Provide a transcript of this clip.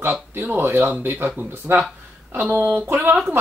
かっていうのを選んでいただくんですが、これはあくま